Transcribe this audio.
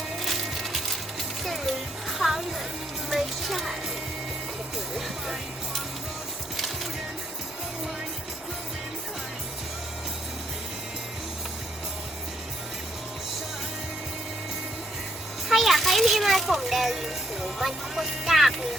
จะรู้เขาหน่อยไม่ใช่ ถ้าอยากให้พี่มาผมแดงอยู่หูมันโคตรยากเลย